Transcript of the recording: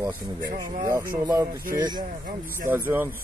Havasını dəyişir. Yaxşı olardı ki, stadion.